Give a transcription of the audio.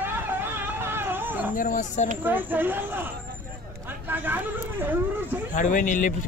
Danger మస్తు అనుకో. అడిపోయి నీళ్ళు.